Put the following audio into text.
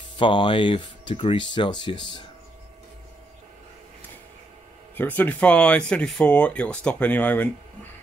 5 degrees Celsius. So at 75, 74, it will stop any moment.